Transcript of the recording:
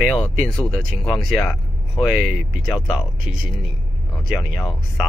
没有定速的情况下，会比较早提醒你，叫你要刹。